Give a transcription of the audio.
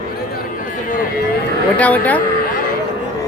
ওটা ওটা।